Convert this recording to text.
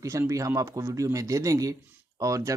भी हम आपको वीडियो में दे देंगे। और जब।